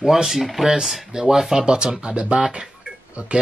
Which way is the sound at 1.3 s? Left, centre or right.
Centre.